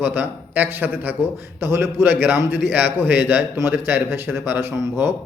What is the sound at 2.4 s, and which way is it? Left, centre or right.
Speech, right.